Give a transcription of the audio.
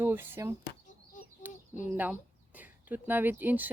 Зовсім. Да. Тут навіть інше.